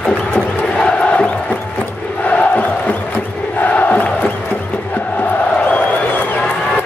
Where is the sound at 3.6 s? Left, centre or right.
Left.